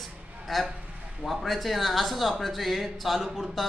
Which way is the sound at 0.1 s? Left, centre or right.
Right.